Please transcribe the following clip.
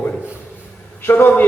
Шановні.